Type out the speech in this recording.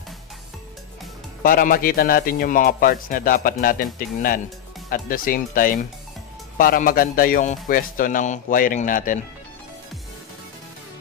Para makita natin yung mga parts na dapat natin tignan at the same time para maganda yung pwesto ng wiring natin.